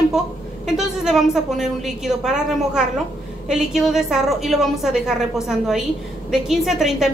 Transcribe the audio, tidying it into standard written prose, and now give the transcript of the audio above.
Entonces le vamos a poner un líquido para remojarlo, el líquido de sarro, y lo vamos a dejar reposando ahí de 15 a 30